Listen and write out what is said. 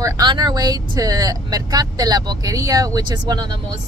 We're on our way to Mercat de la Boqueria, which is one of the most